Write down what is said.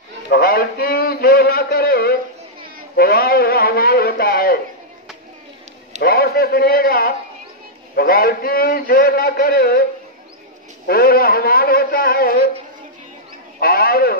गलती जो ना करे वह रहमान होता है। गौर से सुनिएगा, गलती जो ना करे वो रहमान होता है और।